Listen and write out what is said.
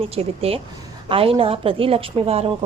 చెబితే ఆయన ప్రతి లక్ష్మీవారం.